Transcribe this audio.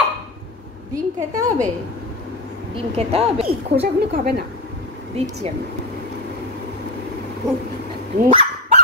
ডিম খেতে হবে, ডিম খেতে হবে। খোসাগুলো খাবে না, দিচ্ছি আমি।